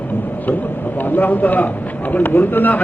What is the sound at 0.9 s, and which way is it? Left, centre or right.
A man's voice, left.